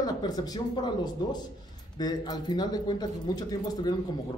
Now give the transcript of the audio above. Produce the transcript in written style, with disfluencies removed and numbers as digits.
La percepción para los dos, de al final de cuentas, pues, mucho tiempo estuvieron como